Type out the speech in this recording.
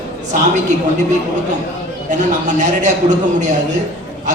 சாமிக்கு கொண்டு போய் கொடுக்கணும். ஏன்னா நம்ம நேரடியாக கொடுக்க முடியாது.